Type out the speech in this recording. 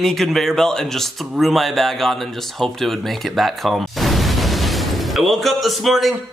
Conveyor belt and just threw my bag on and just hoped it would make it back home. I woke up this morning,